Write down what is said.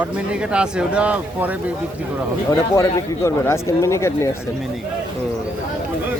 মিনিকেট আছে, ওটা পরে বিক্রি করা হবে। ওটা পরে বিক্রি করবেন, আজকে মিনিকেট নিয়ে আসছেন। মিনিকেট।